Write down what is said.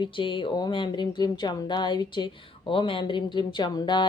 विच्चे। ओम ऐं ह्रीं क्लीं चामुंडाय विच्चे। ओम ऐं ह्रीं क्लीं चामुंडा।